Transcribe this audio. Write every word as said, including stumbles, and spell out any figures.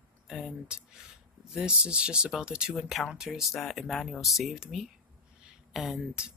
And this is just about the two encounters that Emmanuel saved me. And